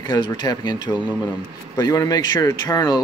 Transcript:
Because we're tapping into aluminum. But you want to make sure to turn a